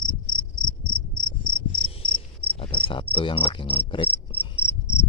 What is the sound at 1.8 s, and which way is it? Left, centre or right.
Insect, left.